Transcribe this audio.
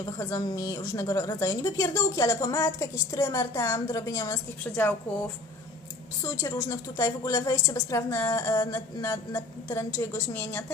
Wychodzą mi różnego rodzaju niby pierdółki, ale pomadka, jakiś trymer tam do robienia męskich przedziałków, psucie różnych tutaj, w ogóle wejście bezprawne na teren czyjegoś mienia.